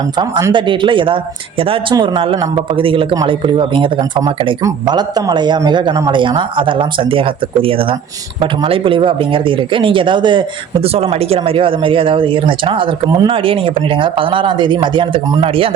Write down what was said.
Confirm. அந்த டேட்டில் ஏதாச்சும் ஒரு நாளில் நம்ம பகுதிகளுக்கு மழைப்பொழிவு அப்படிங்கிறது கன்ஃபார்மாக கிடைக்கும். பலத்த மழையா மிக கனமழையானா அதெல்லாம் சந்தேகத்துக்குரியது தான். பட் மழைப்பொழிவு அப்படிங்கிறது இருக்குது. நீங்கள் ஏதாவது முத்துசோளம் அடிக்கிற மாதிரியோ அது மாதிரியோ ஏதாவது இருந்துச்சுன்னா அதற்கு முன்னாடியே நீங்கள் பண்ணிவிடுங்க. 16ஆம் தேதி மத்தியானத்துக்கு முன்னாடியே அந்த